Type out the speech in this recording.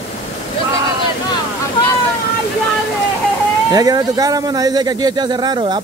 Mira que ve tu cara, mona, dice que aquí te hace raro, ¿verdad?